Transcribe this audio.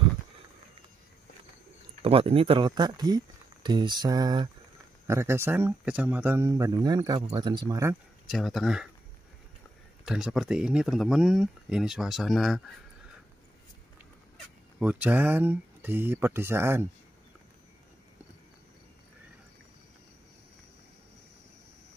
Tempat ini terletak di Desa Rekesan, Kecamatan Bandungan, Kabupaten Semarang, Jawa Tengah. Dan seperti ini teman-teman, ini suasana hujan di pedesaan.